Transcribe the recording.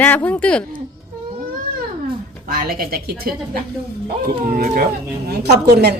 น่าเพิ่งตื่น ไปแล้วก็จะคิดถึงนะ Gucken, lecker. ขอบคุณแม่.